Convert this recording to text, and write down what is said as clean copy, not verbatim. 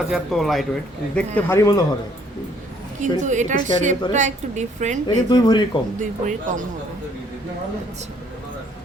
এত light weight, দেখতে ভারী মনে হবে, কিন্তু এটার 21 ক্যারেটের ভিতরে। শেপটা একটু ডিফারেন্ট। এটা 2 ভরির কম। 2 ভরির কম হবে। আচ্ছা।